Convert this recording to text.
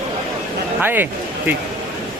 आहे, ठीक.